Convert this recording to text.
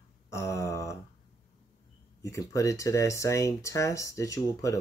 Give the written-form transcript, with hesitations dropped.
You can put it to that same test that you will put a